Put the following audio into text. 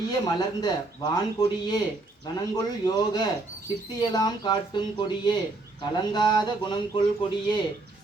மலர்ந்த வான்கொடியே கணங்கொள் யோக சித்தியெல்லாம் காட்டுங் கொடியே கலங்காத குணங்கொள் கொடியே.